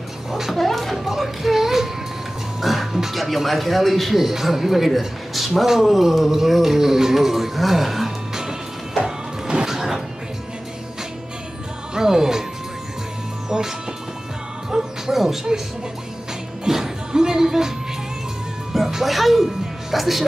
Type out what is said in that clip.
Okay. You got me on my Cali shit. Huh? You ready to smoke? Huh? Bro. What? Bro, you didn't even... Bro, like, how you... That's the shit.